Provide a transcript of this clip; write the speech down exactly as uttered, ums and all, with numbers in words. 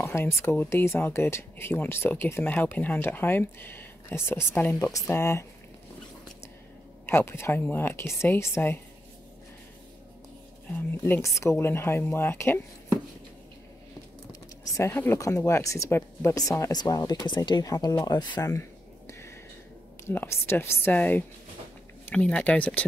Homeschooled, these are good if you want to sort of give them a helping hand at home. There's sort of spelling books there, help with homework, you see, so um, link school and homework in. So have a look on the Works' web website as well, because they do have a lot of um, a lot of stuff. So I mean, that goes up to